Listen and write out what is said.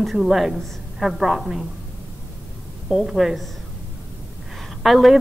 Two legs have brought me. Oldways. I lay